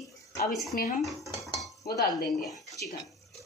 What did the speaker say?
अब इसमें हम वो डाल देंगे चिकन।